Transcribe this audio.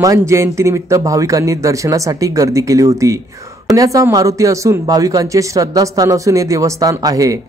हनुमान जयंतीनिमित्त भाविकांनी दर्शनासाठी गर्दी केली होती. सोन्याचा मारुती असून भाविकांचे श्रद्धास्थान असून हे देवस्थान आहे.